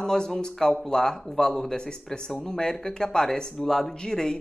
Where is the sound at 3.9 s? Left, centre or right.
Centre.